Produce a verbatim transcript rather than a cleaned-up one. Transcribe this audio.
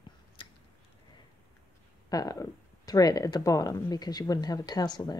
uh, thread at the bottom because you wouldn't have a tassel there.